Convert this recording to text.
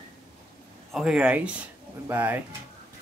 Okay guys, bye bye.